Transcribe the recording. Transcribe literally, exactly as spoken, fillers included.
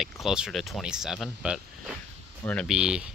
Like closer to twenty-seven, but we're gonna be